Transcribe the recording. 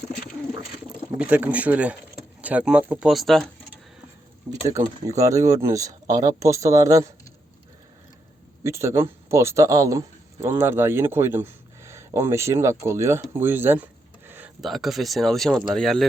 Bir takım şöyle çakmaklı posta. Bir takım yukarıda gördüğünüz Arap postalardan 3 takım posta aldım. Onlar daha yeni koydum. 15-20 dakika oluyor. Bu yüzden daha kafesine alışamadılar. Yerleri.